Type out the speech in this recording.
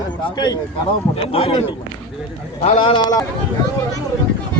ആളാ.